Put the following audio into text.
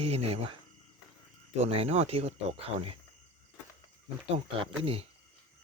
ไหนวะ ตัวไหนนอที่เขาตอกเข้าเนี่ย มันต้องกลับด้วยนี่